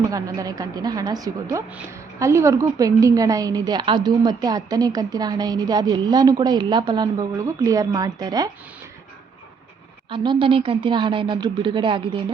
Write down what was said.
ನಿಮಗೆ 11ನೇ ಕಂತಿನ ಹಣ ಸಿಗೋದು. ಅಲ್ಲಿವರೆಗೂ ಪೆಂಡಿಂಗ್ ಹಣ ಏನಿದೆ ಅದು ಮತ್ತು 10ನೇ ಕಂತಿನ ಹಣ ಏನಿದೆ ಅದೆಲ್ಲನೂ ಕೂಡ ಎಲ್ಲ ಫಲಾನುಭವಿಗಳಿಗೂ ಕ್ಲಿಯರ್ ಮಾಡ್ತಾರೆ. 11ನೇ ಕಂತಿನ ಹಣ ಏನಾದರೂ ಬಿಡುಗಡೆ ಆಗಿದೆ ಅಂದರೆ.